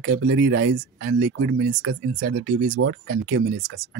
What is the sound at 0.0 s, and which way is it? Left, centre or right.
Speech, right.